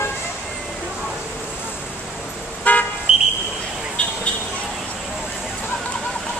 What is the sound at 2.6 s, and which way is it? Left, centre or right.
Car, left.